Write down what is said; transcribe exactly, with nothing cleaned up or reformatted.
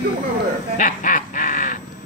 Doing over there?